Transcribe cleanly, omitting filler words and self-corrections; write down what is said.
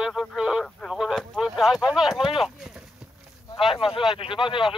そこで、はい、そんなもういいよ。はい、まっすぐ入ってきて、まず。